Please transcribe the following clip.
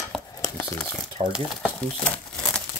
This is Target exclusive.